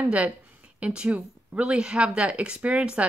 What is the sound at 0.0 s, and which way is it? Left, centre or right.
Speech, right.